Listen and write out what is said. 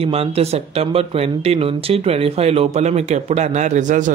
ఈ month September 20 నుంచి 25 లోపల మీకు ఎప్పుడైనా రిజల్ట్స్.